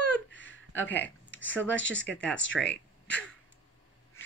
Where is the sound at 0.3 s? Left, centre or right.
Left.